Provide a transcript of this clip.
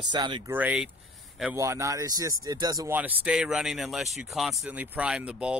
Sounded great and whatnot. It's just, it doesn't want to stay running unless you constantly prime the bulb.